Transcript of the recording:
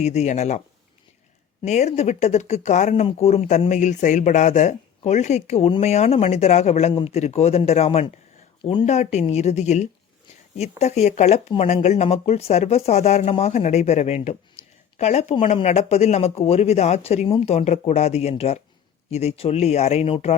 இது எனலாம். நேர்ந்து விட்டதற்கு காரணம் கூறும் தன்மையில் செயல்படாத கொள்கைக்கு உண்மையான மனிதராக விளங்கும் திரு கோதண்டராமன் உண்டாட்டின் இறுதியில், இத்தகைய கலப்பு மணங்கள் நமக்குள் சர்வசாதாரணமாக நடைபெற வேண்டும். கலப்பு மணம் நடப்பதில் நமக்கு ஒருவித ஆச்சரியமும் தோன்றக்கூடாது என்றார். இதை சொல்லி அரை நூற்றாண்டு.